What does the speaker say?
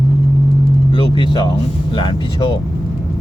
ลูกพี่สองหลานพี่โชค